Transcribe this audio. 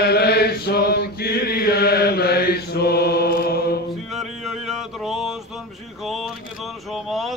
Ελέησον, Κύριε ελέησον. Σιγαρίο ιατρός των ψυχών και των σωμάτων.